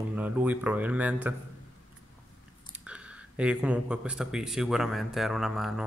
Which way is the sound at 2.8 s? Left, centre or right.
Centre.